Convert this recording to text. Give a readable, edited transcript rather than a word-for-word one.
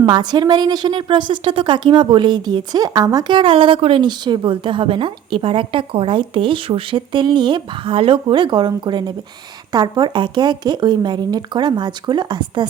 মাছের ম্যারিনেশনের প্রসেসটা তো কাকিমা বলেই দিয়েছে, আমাকে আর আলাদা করে নিশ্চয়ই বলতে হবে না। এবার একটা কড়াইতে সর্ষের তেল নিয়ে ভালো করে গরম করে নেবে। তারপর একে একে ওই ম্যারিনেট করা মাছগুলো আস্তে আস্তে।